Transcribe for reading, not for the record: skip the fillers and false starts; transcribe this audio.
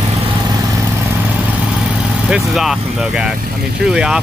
This is awesome though, guys. I mean, truly awesome.